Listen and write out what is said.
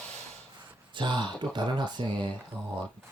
자, 또 다른 학생의